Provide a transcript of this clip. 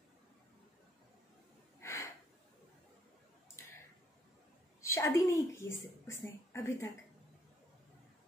शादी नहीं की उसने अभी तक।